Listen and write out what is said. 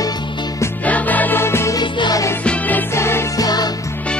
Llamado a ministrar en su presencia.